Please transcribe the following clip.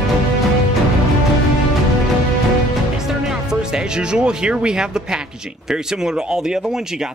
Starting out first, as usual, here we have the packaging. Very similar to all the other ones, you got